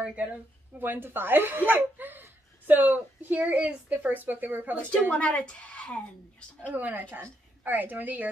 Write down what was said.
Good of 1 to 5. Yeah. So here is the first book that we were published. Let's do 1 out of 10. Oh, 1 out of 10. All right, do you want to do yours?